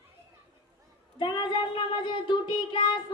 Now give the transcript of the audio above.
জানাজার নামাজে দুটি কাজ।